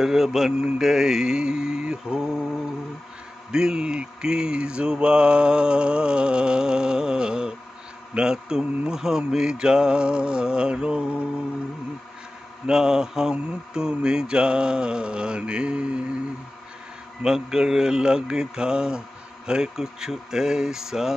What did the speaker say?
बन गई हो दिल की जुबान, ना तुम हमें जानो ना हम तुम्हें जाने, मगर लगता है कुछ ऐसा।